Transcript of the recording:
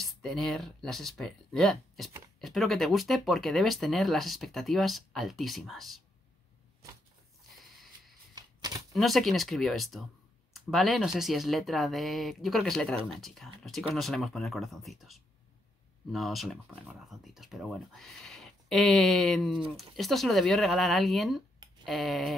Tener las... Espero que te guste porque debes tener las expectativas altísimas. No sé quién escribió esto, ¿vale? No sé si es letra de... Yo creo que es letra de una chica. Los chicos no solemos poner corazoncitos. No solemos poner corazoncitos, pero bueno. Esto se lo debió regalar a alguien.